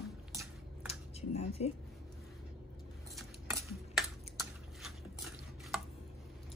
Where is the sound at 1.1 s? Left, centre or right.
Left.